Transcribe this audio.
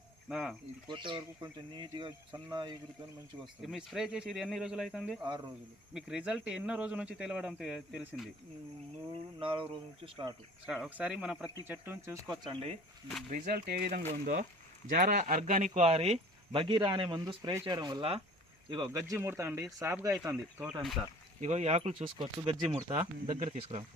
ఇది కొట్టే వరకు కొంచెం నీట్గా సన్న ఎగురుతో మంచిగా వస్తుంది. మీ స్ప్రే చేసి ఇది ఎన్ని రోజులు అవుతుంది? 6 రోజులు. మీకు రిజల్ట్ ఎన్నో రోజుల నుంచి తెలవడం తెలిసింది? 3-4 రోజుల నుంచి స్టార్ట్. ఒకసారి మన ప్రతి చెట్టును చూసుకోవచ్చండి, రిజల్ట్ ఏ విధంగా ఉందో. జారా ఆర్గానిక్ వారి బగీరా అనే మందు స్ప్రే చేయడం వల్ల ఇగో గజ్జి ముడత అండి, సాఫ్గా అవుతుంది తోట అంతా. ఇగో ఈ ఆకులు చూసుకోవచ్చు, గజ్జి ముడత దగ్గర తీసుకురాం.